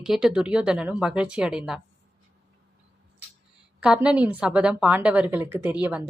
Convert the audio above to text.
கேட்ட துரியோதனனும் மகிழ்ச்சி அடைந்தான். கர்ணனின் சபதம் பாண்டவர்களுக்கு தெரிய வந்தது.